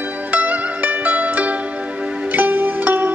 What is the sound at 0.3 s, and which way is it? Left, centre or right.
Music, right.